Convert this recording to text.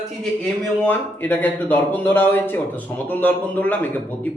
যে MM1 এটাকে একটা দর্পণ ধরা হয়েছে, অর্থাৎ সমতল দর্পণ ধরলাম, একে।